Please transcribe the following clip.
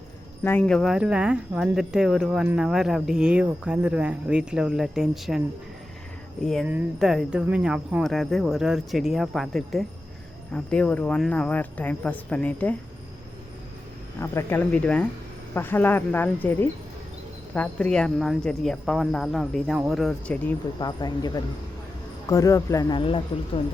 நான் இங்கே வருவேன், வந்துட்டு ஒரு 1 ஹவர் அப்படியே உட்காந்துருவேன். வீட்டில் உள்ள டென்ஷன் எந்த இதுவுமே ஞாபகம் வராது. ஒரு ஒரு செடியாக பார்த்துட்டு அப்படியே ஒரு 1 hour time pass பண்ணிவிட்டு அப்புறம் கிளம்பிடுவேன். பகலாக இருந்தாலும் சரி, ராத்திரியாக இருந்தாலும் சரி, எப்போ வந்தாலும் அப்படி தான் ஒரு ஒரு செடியும் போய் பார்ப்பேன். இங்கே பாருங்க, கருவேப்பிலை நல்லா துளுத்து வந்து.